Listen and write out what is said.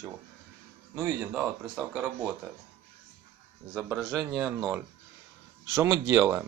Ну, видим, да, вот приставка работает. Изображение 0. Что мы делаем?